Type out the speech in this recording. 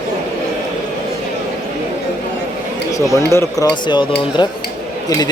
So Bandur cross ಯಾವುದು ಅಂದರೆ ಇಲ್ಲಿದೆ.